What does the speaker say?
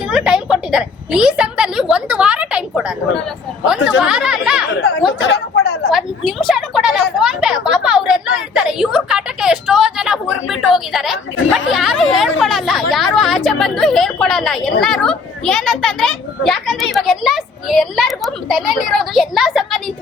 ತಿಂಗಳು ಟೈಮ್ ಕೊಟ್ಟಿದ್ದಾರೆ. ಈ ಸಂಘದಲ್ಲಿ ಒಂದು ವಾರ ಟೈಮ್ ಕೊಡಲ್ಲ, ಒಂದು ವಾರ ಅಲ್ಲ, ಒಂದ್ ನಿಮಿಷನೂ ಕೊಡಲ್ಲ. ಫೋನ್ ಪೇ ಪಾಪ ಅವರೆಲ್ಲೋ ಇರ್ತಾರೆ. ಇವ್ರ ಕಾಟಕ್ಕೆ ಎಷ್ಟೋ ಜನ ಊರ್ ಬಿಟ್ಟು ಹೋಗಿದ್ದಾರೆ. ಬಟ್ ಯಾರು ಹೇಳ್ಕೊಳಲ್ಲ, ಯಾರು ಆಚೆ ಬಂದು ಹೇಳ್ಕೊಳಲ್ಲ. ಎಲ್ಲಾರು ಏನಂತಂದ್ರೆ, ಯಾಕಂದ್ರೆ ಇವಾಗ ಎಲ್ಲರಿಗೂ ತಲೆಯಲ್ಲಿರೋದು ಎಲ್ಲಾ ಸಂಘ ನಿಂತು.